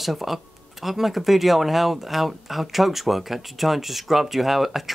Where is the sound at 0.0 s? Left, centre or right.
Centre.